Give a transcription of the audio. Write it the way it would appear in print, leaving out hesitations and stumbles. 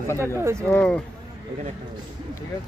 ও।